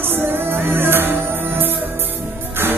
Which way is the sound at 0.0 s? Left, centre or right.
Right.